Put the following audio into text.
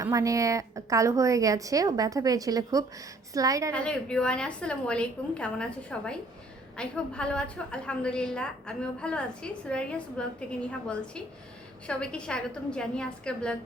মানে কালো হয়ে গেছে, ব্যথা পেয়েছিল খুব slider. Hello everyone, আসসালামু আলাইকুম। কেমন আছো সবাই? I hope ভালো আছো। আলহামদুলিল্লাহ আমিও ভালো আছি। সুরারিয়াস ব্লগ থেকে নিহা বলছি। সবাইকে স্বাগতম জানিয়ে আজকের ব্লগ।